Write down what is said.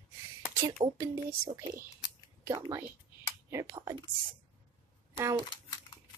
Can't open this. Okay, got my AirPods out.